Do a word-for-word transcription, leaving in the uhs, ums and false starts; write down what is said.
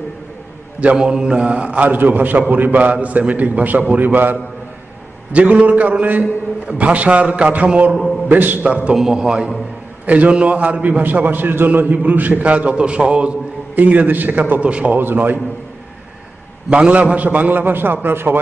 যেমন আর্য ভাষা পরিবার, সেমিটিক ভাষা পরিবার, যেগুলোর কারণে ভাষার কাঠামোর বেশ তারতম্য হয়। এই জন্য আরবি ভাষাভাষীর জন্য হিব্রু শেখা যত সহজ, ইংরেজি শেখা তত সহজ নয়। বাংলা ভাষা বাংলা ভাষা আপনার সবাই।